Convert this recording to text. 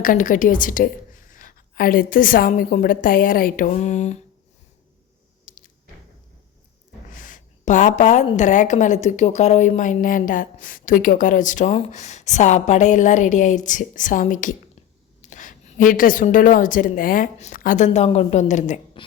கண்டு கட்டி வச்சுட்டு அடுத்து சாமி கும்பிட தயாராகிட்டோம். பாப்பா இந்த ரேக்கு மேலே தூக்கி உட்கார வைமா என்னண்டா, தூக்கி உட்கார வச்சிட்டோம். சாப்பாடே எல்லாம் ரெடி ஆயிடுச்சு சாமிக்கு. வீட்டில் சுண்டலும் வச்சுருந்தேன், அதுவும் தான் கொண்டு வந்திருந்தேன்.